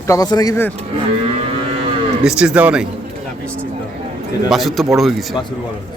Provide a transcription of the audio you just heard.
টাপ আছে নাকি ফের? বীজ টিজ দেওয়া নেই? বাছুর তো বড় হয়ে গেছে। বাছুর বড়।